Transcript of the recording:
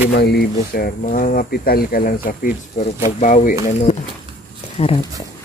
5,000, sir. Mangangapital ka lang sa feeds pero pagbawi na nun. Harap.